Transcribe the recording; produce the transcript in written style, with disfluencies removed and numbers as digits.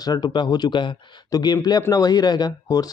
रुपया हो चुका है। तो गेम प्ले अपना वही रहेगा, हॉर्स।